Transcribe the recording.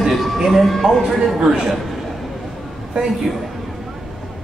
In an alternate version. Thank you.